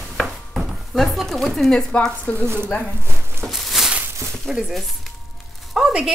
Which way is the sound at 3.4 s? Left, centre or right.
Centre.